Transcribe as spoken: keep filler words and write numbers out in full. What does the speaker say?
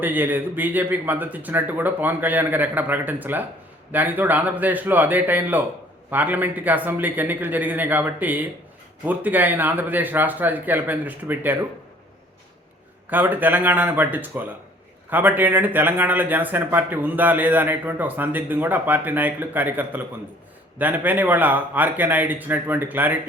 చేయలేదు. బీజేపీకి మద్దతు ఇచ్చినట్టు కూడా పవన్ కళ్యాణ్ గారు ఎక్కడ ప్రకటించలే. దానికి తోడు ఆంధ్రప్రదేశ్లో అదే టైంలో పార్లమెంట్కి, అసెంబ్లీకి ఎన్నికలు జరిగినాయి కాబట్టి పూర్తిగా ఆయన ఆంధ్రప్రదేశ్ రాష్ట్ర రాజకీయాలపై దృష్టి పెట్టారు. కాబట్టి తెలంగాణను పట్టించుకోవాలి. కాబట్టి ఏంటంటే తెలంగాణలో జనసేన పార్టీ ఉందా లేదా అనేటువంటి ఒక సందిగ్ధం కూడా ఆ పార్టీ నాయకులకు, కార్యకర్తలకు ఉంది. దానిపైన ఇవాళ ఆర్కే నాయుడు ఇచ్చినటువంటి క్లారిటీ.